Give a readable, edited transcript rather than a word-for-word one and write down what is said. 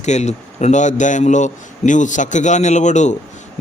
2వ అధ్యాయంలో నీవు చక్కగా నిలబడు.